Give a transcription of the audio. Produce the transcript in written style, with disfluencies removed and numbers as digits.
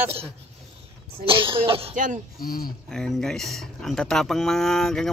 Semento yung tiyan. Ayan guys, ang tatapang mga gagamba.